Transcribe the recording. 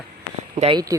இந்த ஐடி.